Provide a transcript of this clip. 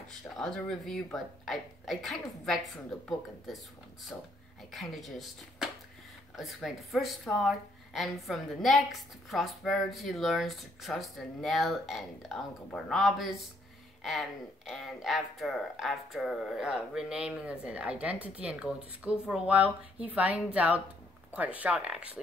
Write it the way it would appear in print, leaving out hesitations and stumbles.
The other review, but I kind of read from the book in this one, so I kind of just explained the first part, and from the next, Prosperity learns to trust Nell and Uncle Barnabas, and after renaming his identity and going to school for a while, he finds out, quite a shock actually,